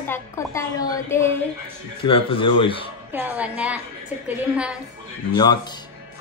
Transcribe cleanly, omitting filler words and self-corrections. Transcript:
小太郎です。 O que vai fazer hoje? 今日はね、作ります。 Nhoque.